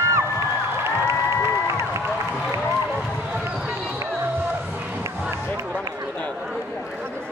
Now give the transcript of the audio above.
Kurang ya.